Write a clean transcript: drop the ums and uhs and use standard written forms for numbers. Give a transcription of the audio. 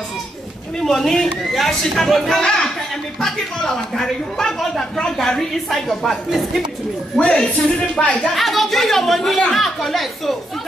Give me money. Yeah, she cannot come and be packing all our gari. You pack all the brown gari inside your bag. Please give it to me. Wait. You didn't buy. I go give you your money. I collect so.